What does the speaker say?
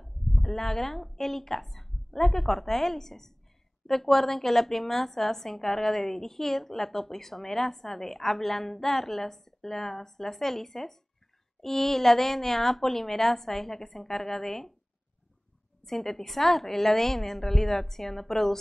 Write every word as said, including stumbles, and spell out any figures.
La gran helicasa, la que corta hélices. Recuerden que la primasa se encarga de dirigir, la topoisomerasa de ablandar las, las, las hélices y la D N A polimerasa es la que se encarga de sintetizar el A D N en realidad, ¿sí o no? Producir.